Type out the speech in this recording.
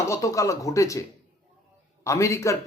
গতকাল ঘটেছে আমেরিকার।